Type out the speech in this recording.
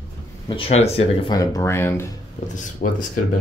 I'm gonna try to see if I can find a brand, what this could have been.